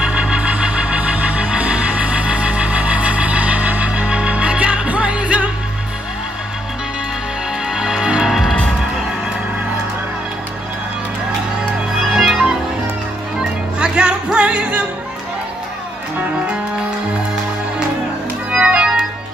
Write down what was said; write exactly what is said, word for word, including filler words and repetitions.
I gotta praise him. I gotta praise him.